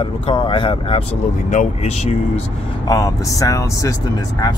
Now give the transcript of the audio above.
Of the car, I have absolutely no issues. The sound system is absolutely